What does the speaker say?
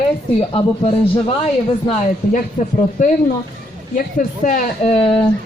Агресію або переживає, ви знаєте, як це противно, як це все.